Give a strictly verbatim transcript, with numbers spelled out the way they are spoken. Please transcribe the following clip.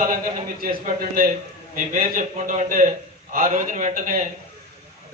అలంకరణ మీరు చేసి పెట్టండి, మీ పేరు చెప్పుకుంటాం అంటే ఆ రోజున వెంటనే.